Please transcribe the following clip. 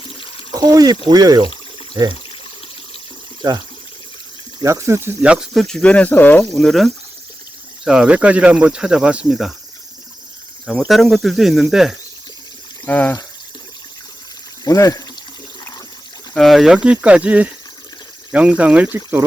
거의 보여요. 예. 자, 약수터 주변에서 오늘은 자, 몇 가지를 한번 찾아봤습니다. 자, 뭐 다른 것들도 있는데, 오늘 여기까지 영상을 찍도록.